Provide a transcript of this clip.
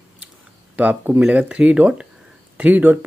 तो आपको मिलेगा 3.3.